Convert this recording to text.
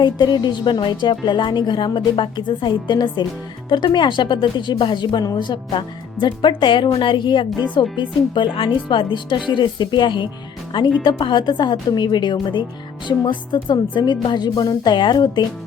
काहीतरी डिश बनवायची आपल्याला आणि घरामध्ये बाकीचं साहित्य नसेल तर तुम्ही अशा पद्धतीची भाजी बनवू शकता. झटपट तयार होणारी ही अगदी सोपी, सिंपल आणि स्वादिष्ट अशी रेसिपी आहे. आणि इथं पाहतच आहात तुम्ही व्हिडिओमध्ये, अशी मस्त चमचमीत भाजी बनवून तयार होते.